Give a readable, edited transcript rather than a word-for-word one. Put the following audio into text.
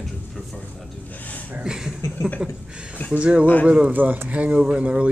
Prefer not do that. Was there a little bit of a hangover in the early